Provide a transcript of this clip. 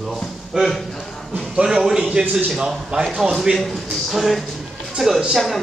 哎，同学，我问你一件事情哦，来看我这边，同学，这个向量。